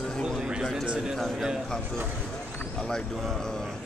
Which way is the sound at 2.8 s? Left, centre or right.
Centre.